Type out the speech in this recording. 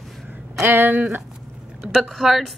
And the cards